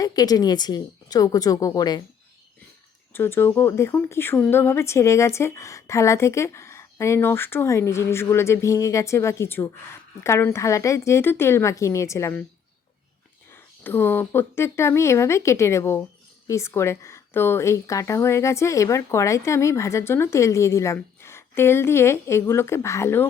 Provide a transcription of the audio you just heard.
কেটে নিয়েছি চৌকো চৌকো করে। চৌকো দেখুন কি সুন্দরভাবে ছেড়ে গেছে থালা থেকে, মানে নষ্ট হয়নি জিনিসগুলো যে ভেঙে গেছে বা কিছু, কারণ থালাটায় যেহেতু তেল মাখিয়ে নিয়েছিলাম। তো প্রত্যেকটা আমি এভাবে কেটে নেব পিস করে। তো এই কাটা হয়ে গেছে। এবার কড়াইতে আমি ভাজার জন্য তেল দিয়ে দিলাম। তেল দিয়ে এগুলোকে ভালো।